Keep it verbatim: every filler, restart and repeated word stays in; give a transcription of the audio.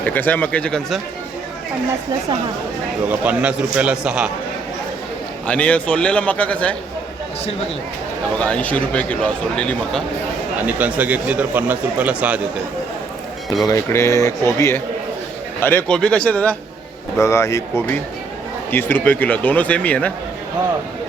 हे कसं आहे मक्याचे कणसं? पन्नासला सहा. बघा, पन्नास रुपयाला सहा. आणि हे सोललेला मका कसा आहे? अस्सी रुपये किलो. हे बघा, ऐंशी रुपये किलो हा सोललेली मका आणि कणसं घेतली तर पन्नास रुपयाला सहा देते. तर बघा, इकडे कोबी आहे. अरे, कोबी कशी आहे दादा? बघा, ही कोबी तीस रुपये किलो. दोनों सेम ही आहे ना?